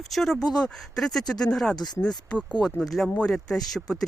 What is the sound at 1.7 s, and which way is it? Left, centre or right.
Speech, left.